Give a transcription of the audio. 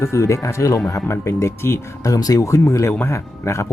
ก็คือ deck Archer ลมอะครับมันเป็น deck ที่เติม seal ขึ้นมือเร็วมากนะครับ